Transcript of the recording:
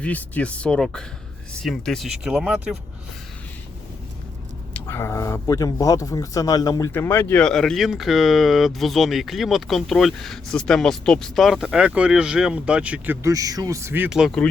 247 тисяч кілометрів. Потім багатофункціональна мультимедіа, R-Link, двозонний клімат-контроль, система стоп-старт, еко-режим, датчики дощу, світла, круїз.